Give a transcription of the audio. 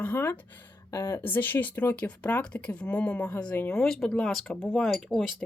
Агат за 6 років практики в моєму магазині. Ось, будь ласка, бувають ось такі.